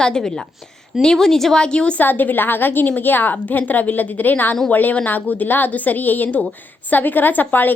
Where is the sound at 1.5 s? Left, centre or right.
Left.